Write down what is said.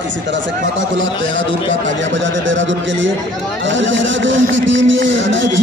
इसी तरह से खाता खुला देहरादून का, तालियां बजा दे देहरादून के लिए। अगर देहरादून की टीम ये मैच।